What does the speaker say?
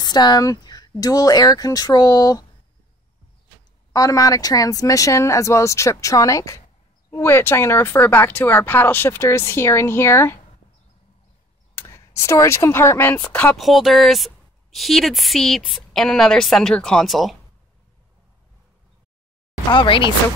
System, dual air control, automatic transmission, as well as Triptronic, which I'm going to refer back to our paddle shifters here and here. Storage compartments, cup holders, heated seats, and another center console. Alrighty, so